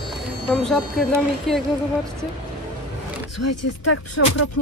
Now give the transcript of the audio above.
Mam żabkę dla Mikiego, zobaczcie. Słuchajcie, jest tak przeokropnie.